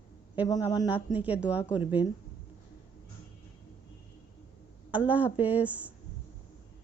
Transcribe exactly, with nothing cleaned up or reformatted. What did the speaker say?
এবং আমার নাতনিকে দোয়া করবেন। আল্লাহ হাফেজ।